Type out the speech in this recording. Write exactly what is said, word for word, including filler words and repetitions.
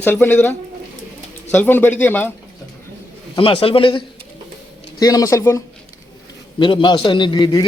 Cell phone ఎదురా? Cell phone పెడితే అమ్మా, అమ్మా సెల్ ఫోన్ ఏది? తీయనమ్మా సెల్ ఫోన్. మీరు మా.